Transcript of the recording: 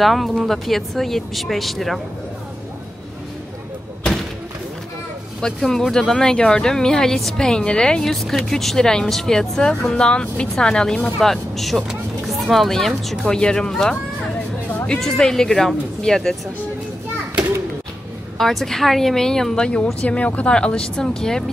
Bunun da fiyatı 75 lira. Bakın burada da ne gördüm? Mihaliç peyniri 143 liraymış fiyatı. Bundan bir tane alayım. Hatta şu kısmı alayım. Çünkü o yarımda. 350 gram bir adeti. Artık her yemeğin yanında yoğurt yemeye o kadar alıştım ki bir